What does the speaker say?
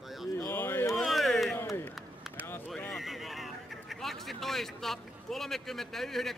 Oi, oi. 12, 39.